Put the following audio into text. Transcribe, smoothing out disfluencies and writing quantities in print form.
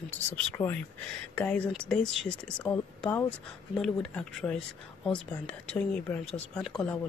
To subscribe. Guys, on today's gist is all about Nollywood actress husband Toyin Abraham's husband Kolawole.